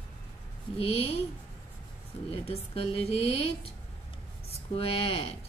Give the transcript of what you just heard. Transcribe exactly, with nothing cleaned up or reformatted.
Yay. So let us color it square.